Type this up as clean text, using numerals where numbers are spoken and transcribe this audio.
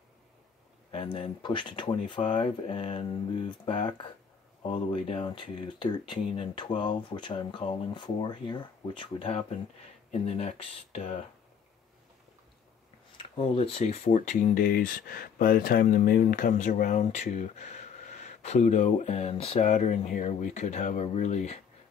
And then push to 25 and move back all the way down to 13 and 12, which I'm calling for here, which would happen in the next, oh, let's say 14 days. By the time the moon comes around to Pluto and Saturn here, we could have a really